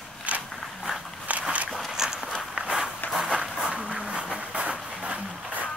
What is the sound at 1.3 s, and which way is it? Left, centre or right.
Walk, right.